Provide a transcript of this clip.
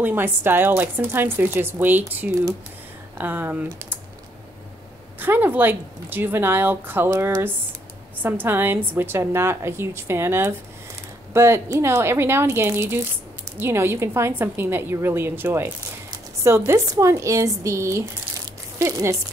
My style. Like sometimes they're just way too kind of like juvenile colors sometimes, which I'm not a huge fan of. But you know, every now and again you do, you know, you can find something that you really enjoy. So this one is the Fitness.